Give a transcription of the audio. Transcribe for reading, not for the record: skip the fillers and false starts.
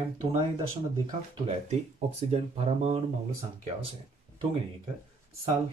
3.2ක් තුල ඇති ඔක්සිජන් පරමාණු මවුල සංඛ්‍යාව සොයන්න. තුන්වෙනි එක.